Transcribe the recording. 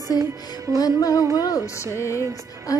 When my world shakes, I